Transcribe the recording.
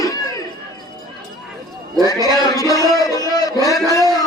గట్టిగా విజయాలు, కేకలు.